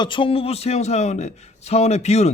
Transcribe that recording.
총무부 채용 사원의 비율은.